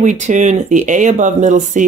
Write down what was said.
We tune the A above middle C.